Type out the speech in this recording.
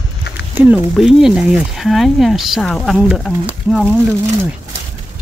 Cái nụ bí như này rồi hái xào ăn được, ăn ngon lắm luôn mọi người.